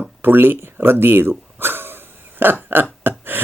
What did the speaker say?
പുള്ളി റദ്ദ് ചെയ്തു.